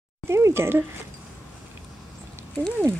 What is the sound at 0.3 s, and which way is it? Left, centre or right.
Speech, right.